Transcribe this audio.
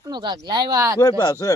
નું કાંઈક લાવ્યા. કોઈ પાસે.